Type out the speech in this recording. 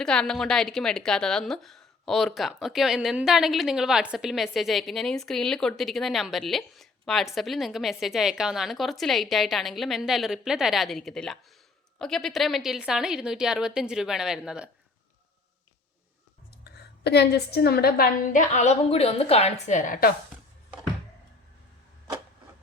കാരണം കൊണ്ടായിരിക്കും എടുക്കാത്തത്, അതൊന്ന് ഓർക്കാം. ഓക്കെ, എന്താണെങ്കിലും നിങ്ങൾ വാട്സപ്പിൽ മെസ്സേജ് അയക്കും. ഞാൻ ഈ സ്ക്രീനിൽ കൊടുത്തിരിക്കുന്ന നമ്പറിൽ വാട്സപ്പിൽ നിങ്ങൾക്ക് മെസ്സേജ് അയക്കാവുന്നതാണ്. കുറച്ച് ലേറ്റ് ആയിട്ടാണെങ്കിലും എന്തായാലും റിപ്ലൈ തരാതിരിക്കത്തില്ല. ഓക്കെ, അപ്പോൾ ഇത്രയും മെറ്റീരിയൽസാണ്. 265 രൂപയാണ് വരുന്നത്. അപ്പോൾ ഞാൻ ജസ്റ്റ് നമ്മുടെ ബണ്ണിന്റെ അളവും കൂടി ഒന്ന് കാണിച്ചു തരാം കേട്ടോ.